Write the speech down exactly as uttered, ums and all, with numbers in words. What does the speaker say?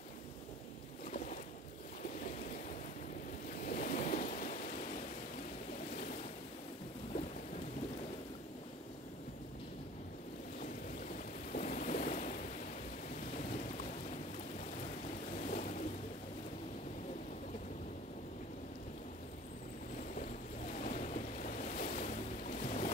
(no speech)